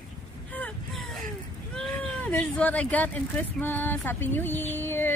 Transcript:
This is what I got in Christmas. Happy New Year!